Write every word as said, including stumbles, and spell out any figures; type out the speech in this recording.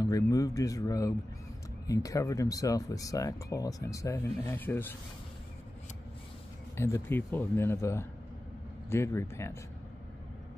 Removed his robe and covered himself with sackcloth and sat in ashes. And the people of Nineveh did repent.